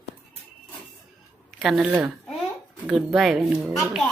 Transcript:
కన్నులు good bye నువ్వు.